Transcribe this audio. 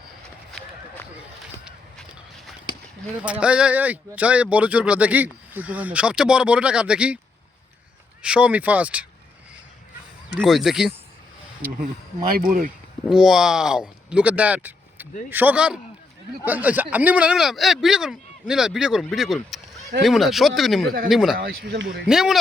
এই এই এই চাই বড় চোরগুলো দেখি, সবচেয়ে বড় বড় টাকার দেখি। Show me first. কই দেখি। মাই বড়ই। Wow, look at that. সকার আমি নিমু না, নিমু না। এই ভিডিও করুন, নিলা ভিডিও করুন, ভিডিও করুন। নিমু না, সত্যি নিমু না, নিমু না, স্পেশাল বড়ই। নিমু না।